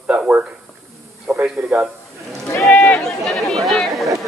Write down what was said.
That work. So praise be to God.